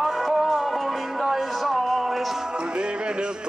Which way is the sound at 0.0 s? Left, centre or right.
Centre.